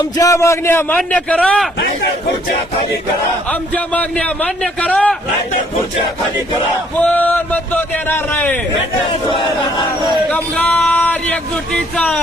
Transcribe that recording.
आमच्या मागण्या मान्य करा, आमच्या मागण्या मान्य करा. कोण म्हणतो देणार नाही? कामगार एकजुटीचा.